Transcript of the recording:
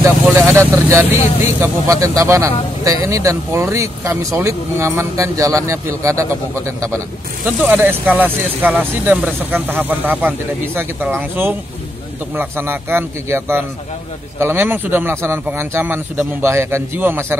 Tidak boleh ada terjadi di Kabupaten Tabanan. TNI dan Polri kami solid mengamankan jalannya Pilkada Kabupaten Tabanan. Tentu ada eskalasi-eskalasi dan berdasarkan tahapan-tahapan. Tidak bisa kita langsung untuk melaksanakan kegiatan. Kalau memang sudah melaksanakan pengancaman, sudah membahayakan jiwa masyarakat.